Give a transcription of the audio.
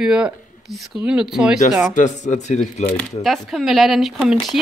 Für dieses grüne Zeug da. Das erzähle ich gleich. Das können wir leider nicht kommentieren.